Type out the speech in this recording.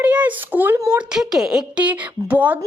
School মোড় থেকে একটি।